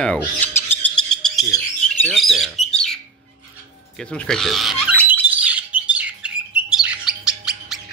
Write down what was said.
No. Here, sit up there. Get some scritches.